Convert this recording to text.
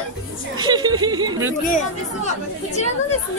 すげえ。こちらのですね。